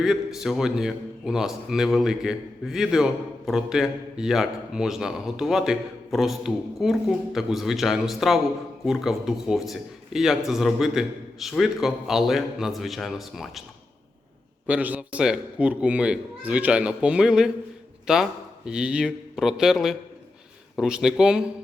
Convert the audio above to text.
Привіт! Сьогодні у нас невелике відео про те, як можна готувати просту курку, таку звичайну страву, курка в духовці. І як це зробити швидко, але надзвичайно смачно. Перш за все, курку ми, звичайно, помили та її протерли рушником.